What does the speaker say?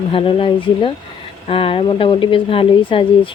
ভালো লাগছিল। আর মোটামুটি বেশ ভালোই সাজিয়েছিল।